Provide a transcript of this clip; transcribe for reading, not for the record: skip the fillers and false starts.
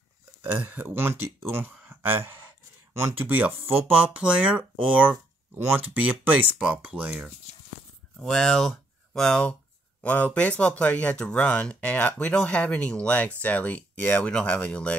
Want to be a football player or want to be a baseball player? Well, baseball player, you have to run, and we don't have any legs, sadly. Yeah, we don't have any legs.